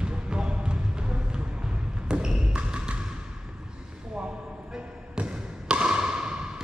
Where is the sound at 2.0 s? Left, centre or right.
Right.